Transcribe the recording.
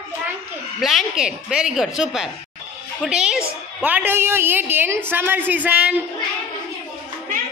Blanket. Blanket. Very good. Super. Kutis, what do you eat in summer season?